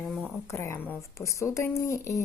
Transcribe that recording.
Окремо в посудині і